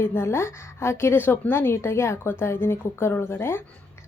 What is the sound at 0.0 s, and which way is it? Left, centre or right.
A woman's voice, left.